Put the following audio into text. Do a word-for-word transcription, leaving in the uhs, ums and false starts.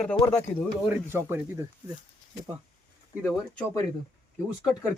वर दाखवतो, वर चॉपर आहे तिथं. तिथं हे पहा, तिथं वर चॉपर येतं, ते ऊस कट करते.